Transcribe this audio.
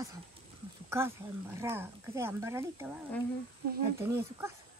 Su casa embarrada, que sea embarradita, ¿va? Él tenía su casa.